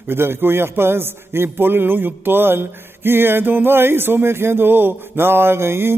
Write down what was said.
ודרכו יחפש, יפול לא יוטל, כי אדוני סומך ידו, נערי.